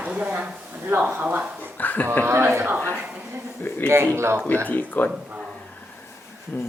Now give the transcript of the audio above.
ใช่ไหมคะเหมือนหลอกเขาอะ อ๋อ เราจะออกมา แกล้งหลอกนะ วิธีกล